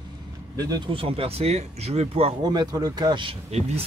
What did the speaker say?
Les deux trous sont percés, je vais pouvoir remettre le cache et visser.